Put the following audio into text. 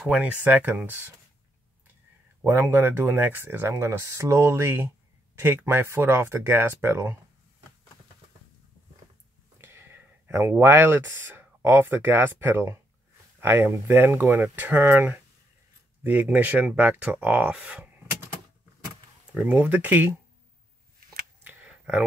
20 seconds, what I'm going to do next is I'm going to slowly take my foot off the gas pedal. And while it's off the gas pedal, I am then going to turn the ignition back to off. Remove the key. And